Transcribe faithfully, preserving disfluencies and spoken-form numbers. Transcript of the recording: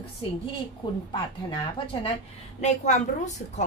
สิ่งที่คุณปรารถนา เพราะฉะนั้นในความรู้สึกของ